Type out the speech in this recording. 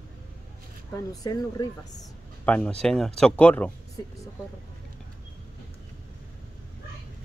Panuceno Rivas. Panuceno. Socorro. Sí, Socorro.